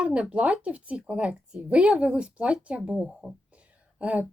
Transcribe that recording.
Гарне плаття в цій колекції виявилось плаття бохо.